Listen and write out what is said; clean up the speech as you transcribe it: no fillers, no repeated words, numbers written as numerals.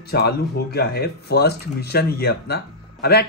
चालू हो गया है फर्स्ट मिशन ये अपना। अबे।